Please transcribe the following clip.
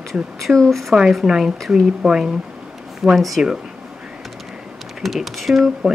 To 2593.10. 382.